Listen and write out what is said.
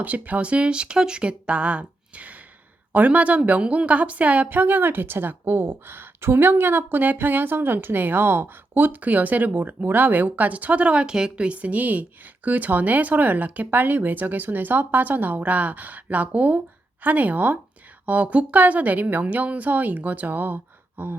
없이 벼슬 시켜주겠다. 얼마 전 명군과 합세하여 평양을 되찾았고 조명연합군의 평양성 전투네요. 곧 그 여세를 몰아 외국까지 쳐들어갈 계획도 있으니 그 전에 서로 연락해 빨리 외적의 손에서 빠져나오라 라고 하네요. 국가에서 내린 명령서인 거죠.